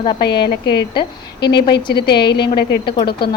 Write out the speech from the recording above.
അപ്പോൾ ഏലക്ക ഇട്ട് ഇനിയിപ്പോൾ ഇച്ചിരി തേയിലയും കൂടെയൊക്കെ ഇട്ട് കൊടുക്കുന്നു.